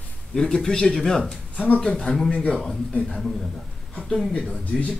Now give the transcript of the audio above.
이렇게 표시해주면 삼각형 닮음인 게 아니 닮음이란다. 합동인 게 언제인지.